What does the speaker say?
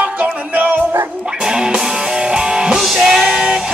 Gonna know who they.